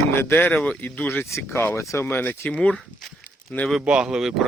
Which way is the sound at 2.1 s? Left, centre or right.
Left.